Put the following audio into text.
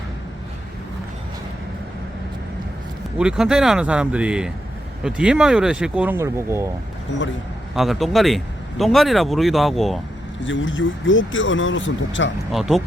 우리 컨테이너 하는 사람들이 요 뒤에만 요래 싣고 오는 걸 보고 동가리. 아, 그 똥가리, 똥가리라 부르기도 하고. 이제 우리 요게 언어로서는 독차.